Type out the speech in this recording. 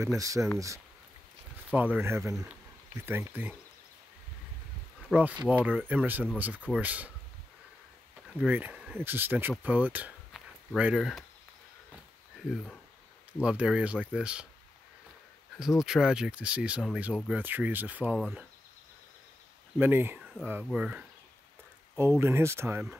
Goodness sends. Father in heaven, we thank thee. Ralph Waldo Emerson was, of course, a great existential poet, writer, who loved areas like this. It's a little tragic to see some of these old growth trees have fallen. Many were old in his time.